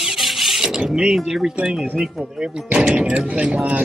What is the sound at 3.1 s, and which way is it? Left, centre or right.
Speech, right.